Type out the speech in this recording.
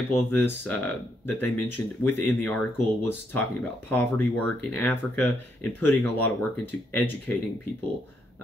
Of this that they mentioned within the article was talking about poverty work in Africa and putting a lot of work into educating people.